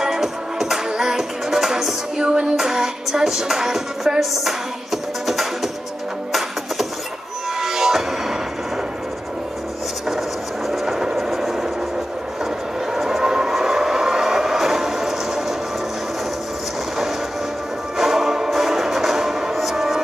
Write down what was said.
Like just you and I, touch at first sight.